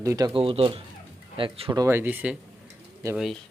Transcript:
দুইটা কবুতর এক ছোট ভাই দিছে যে ভাই।